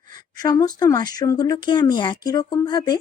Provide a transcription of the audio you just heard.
সমস্ত মাশরুমগুলোকে আমি একই রকমভাবে।